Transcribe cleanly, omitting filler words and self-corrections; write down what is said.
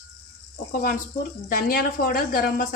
ఒక 1 స్పూన్ ధనియాల పౌడర్, గరం మసాలా.